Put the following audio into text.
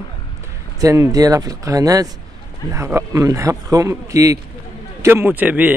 تنديرها في القناة، من حقكم كمتابعين.